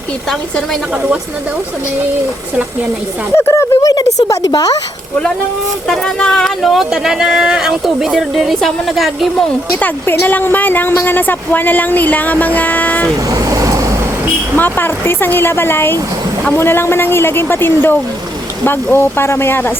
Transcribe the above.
Kita ang isa may nakaluwas na daw sa may salakyan na isa. Ala, grabe, way na di suba, di ba? Wala nang tanan na, ano, tanan na ang tubig diri sa amon nag-agi mong. Itagpi na lang man ang mga nasapwan na lang nila nga mga parte sang ila balay. Amo na lang man ang ila ginpatindog bag-o para may ara.